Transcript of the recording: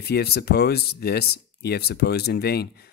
If ye have supposed this, ye have supposed in vain.